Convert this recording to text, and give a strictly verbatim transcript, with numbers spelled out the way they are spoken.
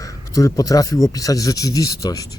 Który potrafił opisać rzeczywistość.